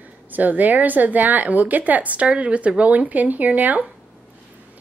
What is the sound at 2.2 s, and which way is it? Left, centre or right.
Speech, right.